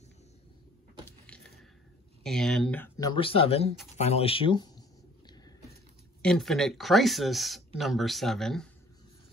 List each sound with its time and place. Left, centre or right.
1.0 s a sound: centre
2.2 s speech: centre; by 3.7 s left
3.9 s computer keyboard: left
6.2 s speech: centre